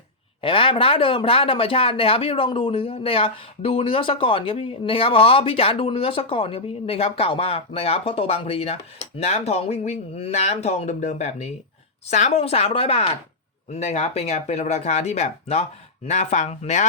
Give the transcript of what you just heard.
เห็นไหมพระเดิมพระธรรมชาตินะครับพี่ลองดูเนื้อนะครับดูเนื้อซะก่อนครับพี่นะครับอ๋อพี่จ๋าดูเนื้อซะก่อนครับพี่นะครับเก่ามากนะครับพ่อโตบางพลีนะน้ำทองวิ่งวิ่งน้ำทองเดิมๆแบบนี้3 องค์300 บาทนะครับเป็นไงเป็นราคาที่แบบเนาะน่าฟังนะ